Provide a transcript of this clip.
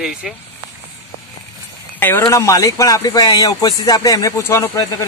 છે. ડ્રાઈવરોના માલિક પણ આપણી પાસે અહીંયા ઉપસ્થિત છે, આપણે એમને પૂછવાનો પ્રયત્ન કરીશું.